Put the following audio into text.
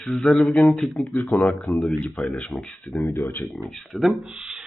Sizlerle bugün teknik bir konu hakkında bilgi paylaşmak istedim, video çekmek istedim.